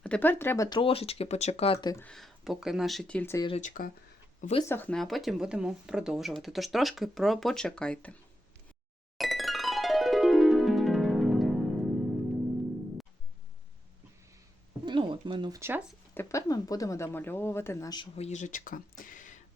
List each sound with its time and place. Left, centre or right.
0.0 s speech: centre
2.0 s speech: centre
3.6 s speech: left
4.7 s speech: centre
9.1 s music: centre
14.8 s a sound: right
16.1 s a woman's voice: centre; by 19.4 s left